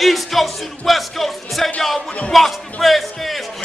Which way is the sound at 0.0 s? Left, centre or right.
Centre.